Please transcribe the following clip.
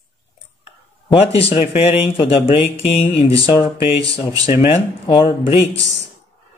What is referring to the breaking in the surface of cement or bricks?